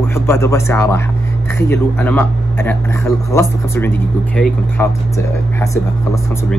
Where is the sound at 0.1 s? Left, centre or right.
Centre.